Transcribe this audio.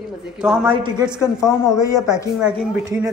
तो हमारी tickets confirm हो गई है, पैकिंग वैकिंग बिट्ठी ने।